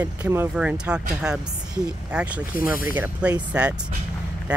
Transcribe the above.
Come over and talk to Hubs. He actually came over to get a play set.